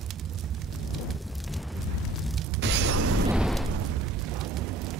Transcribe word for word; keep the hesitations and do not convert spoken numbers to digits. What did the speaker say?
(no speech)